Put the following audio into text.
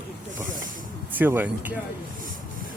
Так, ціленький.